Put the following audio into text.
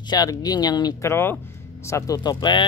Charging yang mikro, satu toples.